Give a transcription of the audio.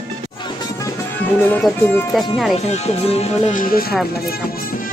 ভুল হলেও তো আর কেউ দেখতে আসে না, আর এখানে একটু ভুল হলেও নিজেই খারাপ লাগে কেমন।